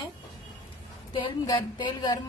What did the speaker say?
तेल गर्म।